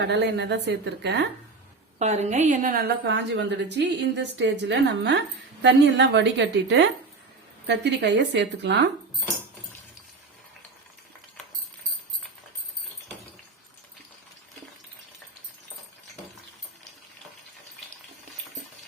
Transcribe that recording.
கடலை எண்ணெய் தான் சேர்த்துருக்கேன். பாருங்க, எண்ணெய் நல்லா காஞ்சி வந்துடுச்சு. இந்த ஸ்டேஜில் நம்ம தண்ணியெல்லாம் வடிகட்டிட்டு கத்திரிக்காயை சேர்த்துக்கலாம்.